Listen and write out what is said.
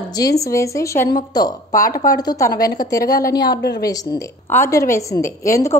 Jeans వేసి షణ్ముఖ్తో పాట పాడుతూ తన వెనుక తిరగాలని ఆర్డర్ వేసింది. ఎందుకు?